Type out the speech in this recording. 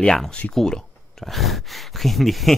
Italiano, sicuro. Cioè, quindi.